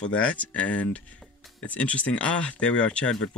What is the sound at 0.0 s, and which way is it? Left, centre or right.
Speech, centre.